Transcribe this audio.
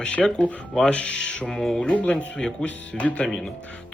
Щеку вашому улюбленцю якусь вітаміну.